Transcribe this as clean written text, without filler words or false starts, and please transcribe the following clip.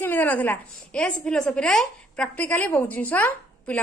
ସୀମିତ ନଥିଲା। S ଫିଲୋସଫିରେ practically ବହୁତ ଜିନିଷ।